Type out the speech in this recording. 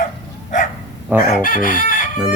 Ah, okay.